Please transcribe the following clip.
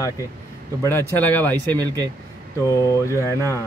आके, तो बड़ा अच्छा लगा भाई से मिलके। तो जो है ना।